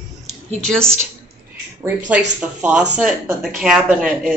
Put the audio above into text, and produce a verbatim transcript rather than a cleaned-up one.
He just replaced the faucet, but the cabinet